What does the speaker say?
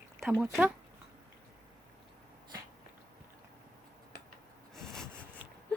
다 먹었죠?